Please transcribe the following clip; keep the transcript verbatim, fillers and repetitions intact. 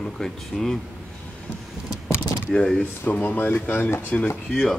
No cantinho. E é isso, tomar uma L-carnitina aqui, ó.